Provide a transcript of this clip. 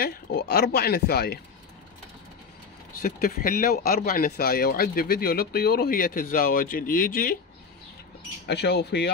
وأربع نثاية، 6 فحلة وأربع نثاية. وعندي فيديو للطيور وهي تتزاوج، اللي يجي أشوف هي.